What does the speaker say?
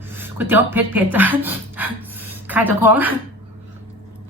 ก๋วยเตี๋ยวเผ็ดๆจ้ะ ขายเจ้าของ